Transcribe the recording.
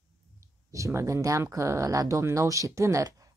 Și mă gândeam că la domn nou și tânăr